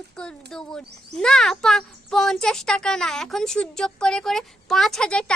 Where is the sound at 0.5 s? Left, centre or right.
Centre.